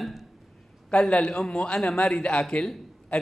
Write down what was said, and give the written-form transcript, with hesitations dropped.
قال لأمه أنا ما أريد آكل.